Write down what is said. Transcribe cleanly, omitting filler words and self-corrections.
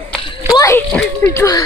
Ой!